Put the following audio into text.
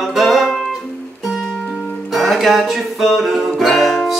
I got your photographs.